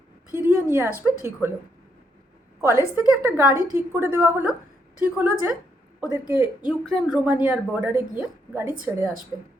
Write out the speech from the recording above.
ফিরিয়ে নিয়ে আসবে ঠিক হলো। কলেজ থেকে একটা গাড়ি ঠিক করে দেওয়া হলো। ঠিক হলো যে ওদেরকে ইউক্রেন রোমানিয়ার বর্ডারে গিয়ে গাড়ি ছেড়ে আসবে।